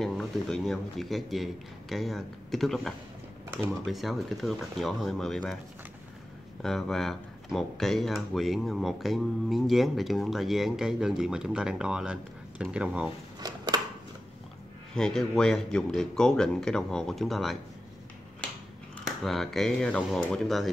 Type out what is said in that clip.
Nó tương tự nhau, chỉ khác về cái kích thước lắp đặt. MP6 thì kích thước lắp đặt nhỏ hơn MP3. Và một cái quyển, một cái miếng dán để cho chúng ta dán cái đơn vị mà chúng ta đang đo lên trên cái đồng hồ. Hai cái que dùng để cố định cái đồng hồ của chúng ta lại. Và cái đồng hồ của chúng ta thì.